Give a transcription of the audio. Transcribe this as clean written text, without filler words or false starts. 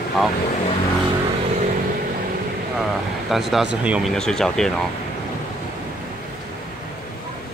好，但是它是很有名的水饺店哦。